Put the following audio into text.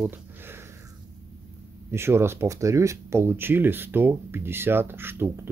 Вот. Еще раз повторюсь, получили 150 штук. То